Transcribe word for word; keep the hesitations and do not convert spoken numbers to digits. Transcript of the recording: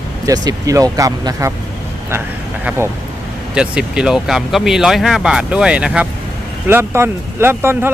เจ็ดสิบ กิโลกรัมนะครับ อ่ะนะครับผม เจ็ดสิบ กิโลกรัมก็มี ร้อยห้า บาทด้วยนะครับ เริ่มต้นเริ่มต้นเท่า